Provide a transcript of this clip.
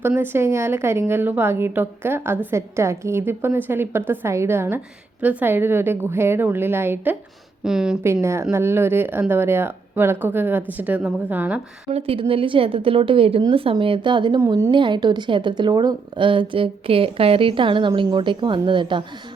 ഇപ്പം എന്ന് വെച്ച് കഴിഞ്ഞാൽ കരിങ്കല്ല് പാകിയിട്ടൊക്കെ അത് സെറ്റാക്കി. ഇതിപ്പോൾ എന്ന് വെച്ചാൽ ഇപ്പുറത്തെ സൈഡാണ്. ഇപ്പുറത്തെ സൈഡിലൊരു ഗുഹയുടെ ഉള്ളിലായിട്ട് പിന്നെ നല്ലൊരു എന്താ പറയുക വിളക്കൊക്കെ കത്തിച്ചിട്ട് നമുക്ക് കാണാം. നമ്മൾ തിരുനെല്ലി ക്ഷേത്രത്തിലോട്ട് വരുന്ന സമയത്ത് അതിന് മുന്നേ ആയിട്ട് ഒരു ക്ഷേത്രത്തിലോട് കയറിയിട്ടാണ് നമ്മൾ ഇങ്ങോട്ടേക്ക് വന്നത് കേട്ടോ.